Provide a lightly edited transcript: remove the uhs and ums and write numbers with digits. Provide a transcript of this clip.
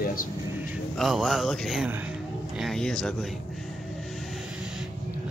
Oh wow, look at him. Yeah, he is ugly.